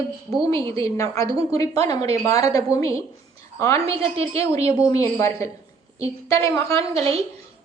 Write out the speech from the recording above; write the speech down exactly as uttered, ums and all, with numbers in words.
பூமி இது. அதுவும் குறிப்பாக நம்முடைய பாரத பூமி ஆன்மீகத்திற்கே உரிய பூமி என்பார்கள். இத்தனை மகான்களை.